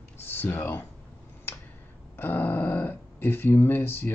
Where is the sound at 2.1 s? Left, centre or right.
Left.